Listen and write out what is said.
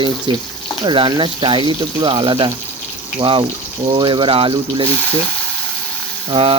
নিচ্ছে। রান্নার স্টাইলই তো পুরো আলাদা। ওয়াও, ও এবার আলু তুলে দিচ্ছে।